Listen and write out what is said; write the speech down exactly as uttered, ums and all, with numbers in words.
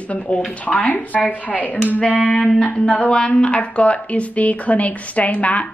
Them all the time. Okay, and then another one I've got is the Clinique Stay Matte.